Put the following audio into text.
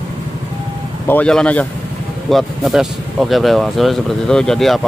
Bawa jalan aja buat ngetes. Oke bro, hasilnya seperti itu. Jadi apa?